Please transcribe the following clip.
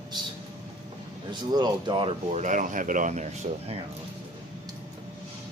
There's a little daughter board. I don't have it on there, so hang on.